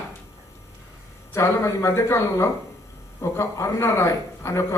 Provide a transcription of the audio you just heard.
చాలా ఈ మధ్యకాలంలో ఒక అరుణ రాయ్ అని ఒక